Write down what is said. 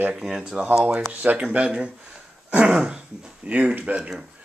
Backing into the hallway, second bedroom, huge bedroom.